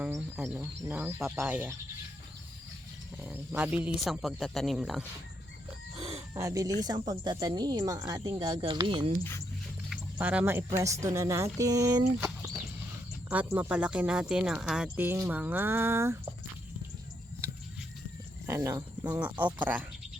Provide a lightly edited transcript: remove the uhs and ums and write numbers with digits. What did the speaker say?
Ng papaya. Ayan, mabilisang pagtatanim lang. Mabilisang pagtatanim ang ating gagawin para maipwesto na natin at mapalaki natin ang ating mga okra.